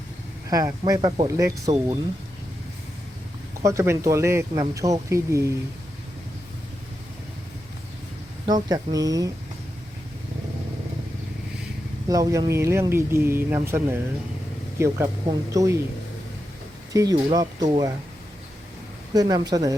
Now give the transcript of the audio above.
หากไม่ปรากฏเลข0ก็จะเป็นตัวเลขนำโชคที่ดี นอกจากนี้ เรายังมีเรื่องดีๆนำเสนอเกี่ยวกับฮวงจุ้ยที่อยู่รอบตัว เพื่อนำเสนอ